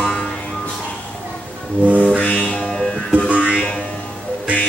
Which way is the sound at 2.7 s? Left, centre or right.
Centre.